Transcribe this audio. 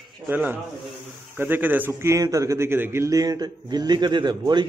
पहला कदे कदे सूखी ईंट और कदे कदे गिल्ली ईंट, गिल्ली कदे तो बोली।